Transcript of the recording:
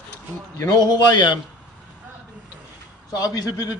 You know who I am. So obviously a bit of